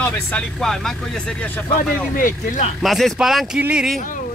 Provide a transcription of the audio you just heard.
No, per salire qua, manco gli si riesce a fare. Qua devi mettere là. Ma se spalanchi lì?